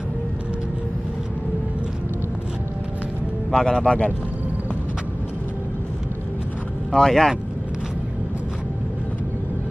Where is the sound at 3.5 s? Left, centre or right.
Centre.